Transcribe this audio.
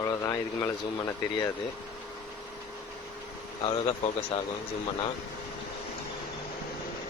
அவ்வளோதான், இதுக்கு மேலே ஜூம் பண்ண தெரியாது. அவ்வளோதான் ஃபோக்கஸ் ஆகும் ஜூம் பண்ணால்.